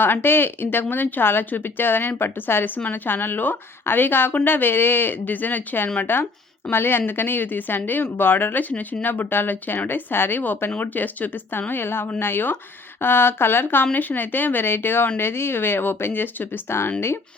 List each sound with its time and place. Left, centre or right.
0.0 s speech: left